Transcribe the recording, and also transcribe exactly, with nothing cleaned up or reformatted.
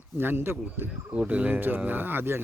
ഞാൻ എന്റെ കൂട്ട്. കൂട്ടില്ലേ? ഞാൻ ആദ്യം.